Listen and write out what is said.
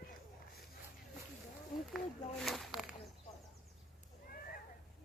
We should go in this.